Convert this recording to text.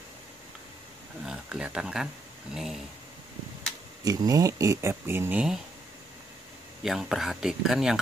Nah, kelihatan kan? Nih. Ini IF ini yang perhatikan yang.